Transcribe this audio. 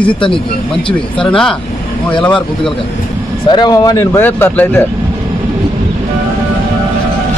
తీసిస్తా నీకు మంచివి, సరేనా? ఎలవారు పొద్దుగలగా. సరే మామ, నేను పోయేస్తా అట్లయితే.